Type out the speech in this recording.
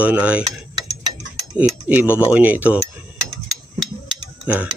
Ay ibabaon niya ito. Yan.